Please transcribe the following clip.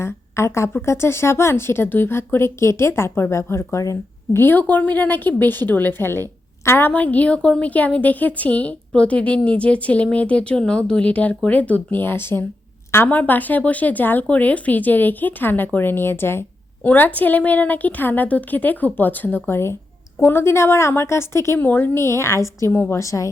আর কাপড় কাচার সাবান সেটা দুই ভাগ করে কেটে তারপর ব্যবহার করেন। গৃহকর্মীরা নাকি বেশি ডলে ফেলে। আর আমার গৃহকর্মীকে আমি দেখেছি প্রতিদিন নিজের ছেলে মেয়েদের জন্য 2 লিটার করে দুধ নিয়ে আসেন। আমার বাসায় বসে জাল করে ফ্রিজে রেখে ঠান্ডা করে নিয়ে যায়। ওনার ছেলেমেয়েরা নাকি ঠান্ডা দুধ খেতে খুব পছন্দ করে। কোনোদিন আবার আমার কাছ থেকে মোল্ড নিয়ে আইসক্রিমও বসায়।